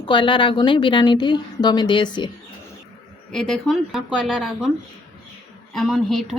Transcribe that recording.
কয়লার আগুনে বিরিয়ানিটি দমে দিয়েছি। এই দেখুন, কয়লার আগুন এমন হিট।